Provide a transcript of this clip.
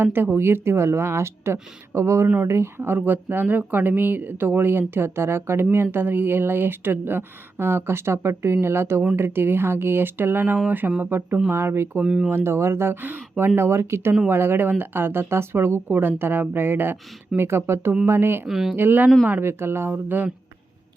ಅಂತ ಹೋಗಿರ್ತೀವಲ್ವ, ಅಷ್ಟು ಒಬ್ಬೊಬ್ರು ನೋಡಿರಿ ಅವ್ರಿಗೆ ಗೊತ್ತು ಅಂದ್ರೆ ಕಡಿಮೆ ತೊಗೊಳ್ಳಿ ಅಂತ ಹೇಳ್ತಾರೆ. ಕಡಿಮೆ ಅಂತಂದ್ರೆ ಎಲ್ಲ ಎಷ್ಟು ಕಷ್ಟಪಟ್ಟು ಇವನ್ನೆಲ್ಲ ತೊಗೊಂಡಿರ್ತೀವಿ. ಹಾಗೆ ಎಷ್ಟೆಲ್ಲ ನಾವು ಶ್ರಮಪಟ್ಟು ಮಾಡಬೇಕು. ಒಮ್ಮೆ ಒಂದು ಅವರ್ದಾಗ 1 ಅವರ್ಕಿಂತನೂ ಒಳಗಡೆ ಒಂದು ಅರ್ಧ ತಾಸು ಒಳಗೂ ಕೊಡಂತಾರೆ. ಬ್ರೈಡ ಮೇಕಪ್ ತುಂಬಾ ಎಲ್ಲನೂ ಮಾಡಬೇಕಲ್ಲ ಅವ್ರದ್ದು.